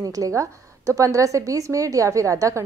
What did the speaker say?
निकलेगा। तो 15 से 20 मिनट या फिर आधा घंटा।